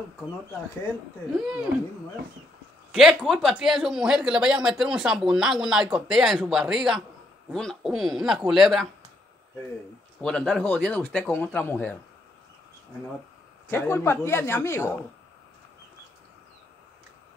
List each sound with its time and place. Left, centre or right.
1.3 s speech: centre
2.9 s speech: centre
10.2 s speech: centre
13.7 s speech: centre